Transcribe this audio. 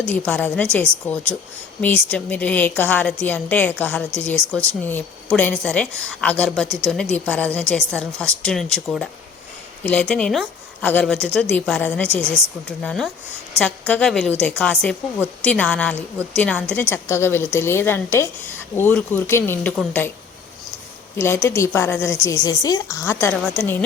దీపారాధన చేసుకోవచ్చు. మీ ఇష్టం, మీరు ఏకహారతి అంటే ఏకహారతి చేసుకోవచ్చు. నేను ఎప్పుడైనా సరే అగరబత్తితోనే దీపారాధన చేస్తాను ఫస్ట్ నుంచి కూడా. ఇలా అయితే నేను అగరబత్తితో దీపారాధన చేసేసుకుంటున్నాను. చక్కగా వెలుగుతాయి. కాసేపు ఒత్తి నానాలి, ఒత్తి నానితేనే చక్కగా వెలుగుతాయి, లేదంటే ఊరికూరికే నిండుకుంటాయి. ఇలా అయితే దీపారాధన చేసేసి ఆ తర్వాత నేను.